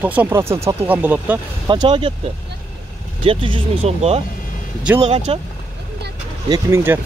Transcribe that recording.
90% сатылган болот да. Канчага кетти? 700 000 сомго. Жылы канча? 2007.